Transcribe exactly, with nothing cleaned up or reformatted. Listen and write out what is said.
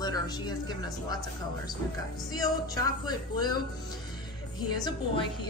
Litter. She has given us lots of colors. We've got seal, chocolate, blue. He is a boy. He